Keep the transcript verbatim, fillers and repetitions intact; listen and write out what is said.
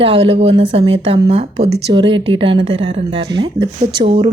രാവിലെ പോകുന്ന സമയത്ത് അമ്മ പൊതിച്ചോറ് കെട്ടിയിട്ടാണ് തരാറുണ്ടായിരുന്നത്. ഇതിപ്പോൾ ചോറും.